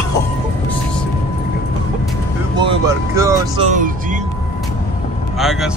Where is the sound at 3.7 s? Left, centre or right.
Right.